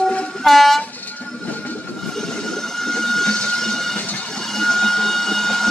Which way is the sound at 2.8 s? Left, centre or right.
Centre.